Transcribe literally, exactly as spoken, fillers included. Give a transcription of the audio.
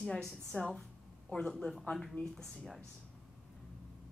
Sea ice itself or that live underneath the sea ice.